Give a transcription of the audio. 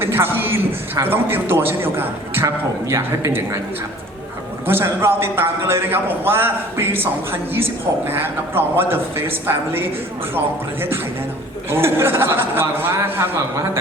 เป็นทีม ครับ ก็ต้องเตรียมตัวเช่นเดียวกัน ครับผมอยากให้เป็นอย่างนั้นครับครับ เพราะฉะนั้นเราติดตามกันเลยนะครับผมว่าปี 2026 นะฮะรับรองว่า The Face Family ครองประเทศไทยแน่นอน โอ้หวังว่าครับหวังว่าแต่